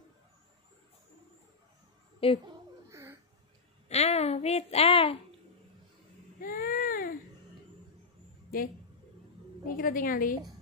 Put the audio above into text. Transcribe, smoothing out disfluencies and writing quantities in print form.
Ah, wit ah. Ah. Deh. Iki lho tingali.